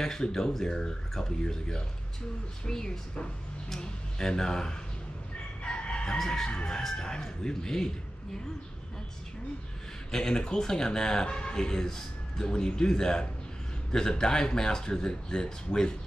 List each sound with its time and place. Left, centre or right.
0.0 s speech: centre
5.6 s chicken: left
6.1 s speech: centre
6.5 s chicken: left
6.8 s speech: centre
10.1 s speech: centre